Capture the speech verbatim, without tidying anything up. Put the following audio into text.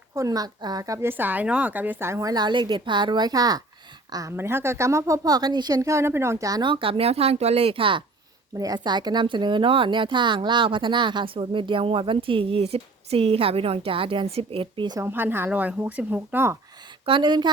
คนมักอ่ากับยายสายเนาะกับยายสายหวยลาวเลขเด็ดพารวยค่ะอ่ามันนี้เราก็กลับมาพบพ้อกันอีกเช่นเคยเนาะพี่น้องจ๋าเนาะกับแนวทางตัวเลขค่ะมันนี้อาสายก็นำเสนอเนาะแนวทางลาวพัฒนาค่ะสูตรเม็ดเดียวงวดวันที่ ยี่สิบสี่ ค่ะพี่น้องจ๋าเดือน สิบเอ็ด ปี สองพันห้าร้อยหกสิบหก เนาะก่อนอื่นค่ะ